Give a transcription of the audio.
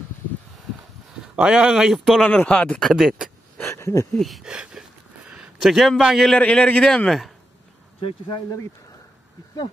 Ayağına ip dolanır ha, dikkat et. Çekeyim ben ileri gideyim mi? Çek sen ileri git. Git.